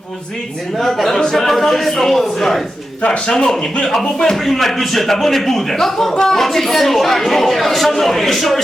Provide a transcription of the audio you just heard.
Пропозиції. Не надо, побажання і це. Так, шановні, ми або будемо приймати бюджет, або не будемо. До побачення. От і все. Ну, шановні, ви що ви?